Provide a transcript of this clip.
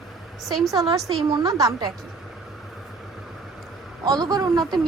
Same salwar, same ওড়না, দামটা একই। All over ওড়নাতে।